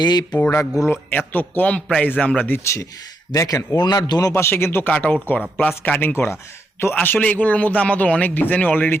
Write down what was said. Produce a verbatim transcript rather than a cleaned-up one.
এই প্রোডাক্টগুলো এত কম প্রাইসে আমরা দিচ্ছি। দেখেন, ওড়নার দোনো পাশে কিন্তু কাট আউট করা প্লাস কাটিং করা। তো আসলে এগুলোর মধ্যে আমাদের অনেক ডিজাইনই অলরেডি।